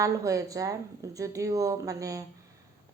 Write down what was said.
হয়ে যায়, যদিও মানে।